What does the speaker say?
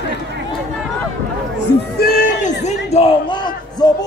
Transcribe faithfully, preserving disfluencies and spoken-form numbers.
Zifile izindonga.